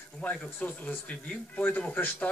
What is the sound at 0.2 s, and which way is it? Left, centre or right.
Speech, left.